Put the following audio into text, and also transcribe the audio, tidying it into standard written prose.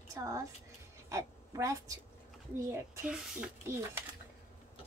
Us at rest where think it is.